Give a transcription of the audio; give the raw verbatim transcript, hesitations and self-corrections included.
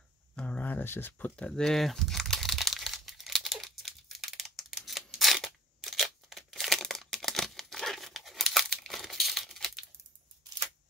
All right, let's just put that there.